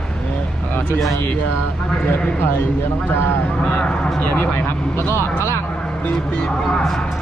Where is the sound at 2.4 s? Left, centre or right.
Left.